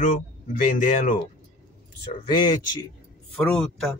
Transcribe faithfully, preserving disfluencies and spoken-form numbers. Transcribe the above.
Vendendo sorvete, fruta.